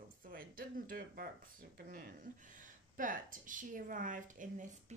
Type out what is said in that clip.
So I didn't do a box opening. But she arrived in this